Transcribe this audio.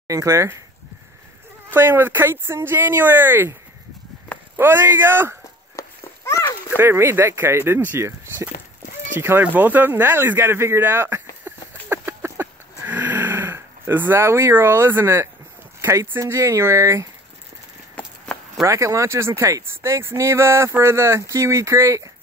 And Claire, playing with kites in January. Oh, there you go. Claire made that kite, didn't you? She colored both of them. Natalie's got it figured out. This is how we roll, isn't it? Kites in January. Rocket launchers and kites. Thanks, Neva, for the Kiwi crate.